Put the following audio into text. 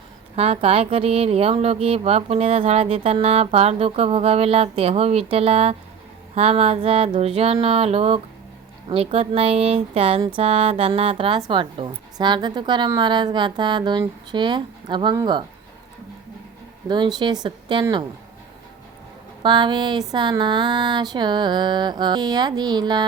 हा काय करील? यमलोकी पाप पुण्याचा झाडा देताना फार दुःख भोगावे लागते. अहो विठ्ठला, हा माझा दुर्जन लोक ऐकत नाही, त्यांचा त्यांना त्रास वाटतो. सार्थ तुकाराम महाराज गाथा 200 अभंग 297. पावे ऐसा नाश दिला.